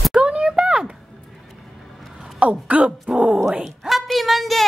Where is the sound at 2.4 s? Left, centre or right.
Right.